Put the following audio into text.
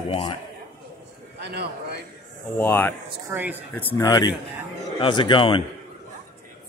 Want. I know, right? A lot. It's crazy. It's nutty. How's it going?